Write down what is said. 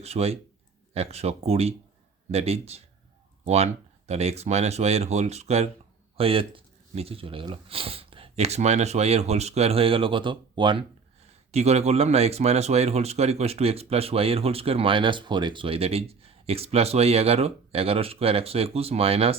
X Y 120, that is one. তাহলে x minus Y এর whole square হয়ে যাচ্ছে, নিচে চলে গেল, x minus Y এর হোল স্কোয়ার হয়ে গেল কত? ওয়ান। কী করে করলাম না, x minus Y এর whole square equals to x plus y এর whole square minus four x y, that is x plus y 11, 11 square 121 minus.